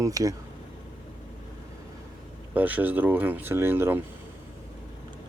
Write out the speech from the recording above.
Перший з другим циліндром.